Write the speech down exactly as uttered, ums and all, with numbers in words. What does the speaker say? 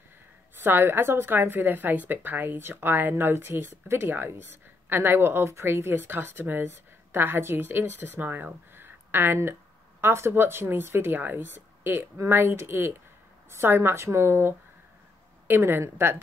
So as I was going through their Facebook page, I noticed videos, and they were of previous customers that had used InstaSmile. And after watching these videos, it made it so much more imminent that